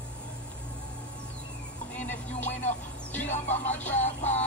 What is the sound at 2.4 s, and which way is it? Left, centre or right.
Vehicle, left.